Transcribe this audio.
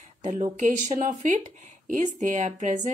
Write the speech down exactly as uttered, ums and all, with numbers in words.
The location of it is they are present.